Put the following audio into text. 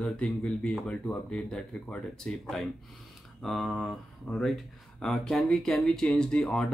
Thing will be able to update that record at same time. All right. Can we change the order?